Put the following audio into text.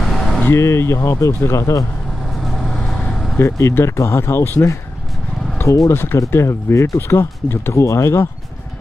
ये यहाँ पे उसने कहा था, ये इधर कहा था उसने। थोड़ा सा करते हैं वेट उसका जब तक वो आएगा।